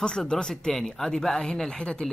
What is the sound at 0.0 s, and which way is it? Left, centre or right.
A woman's voice, centre.